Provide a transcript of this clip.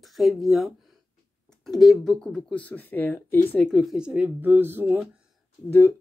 Très bien qu'il ait beaucoup, beaucoup souffert. Et il savait que le chrétien avait besoin de